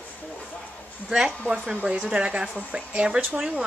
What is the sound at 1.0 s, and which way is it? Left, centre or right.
Speech, centre.